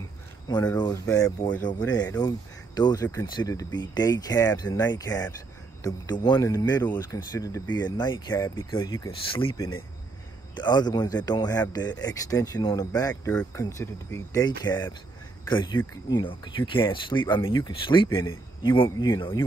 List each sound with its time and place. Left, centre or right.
0.5 s speech: centre